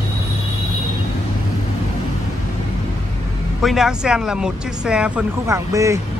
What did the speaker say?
Hyundai Accent là một chiếc xe phân khúc hạng B.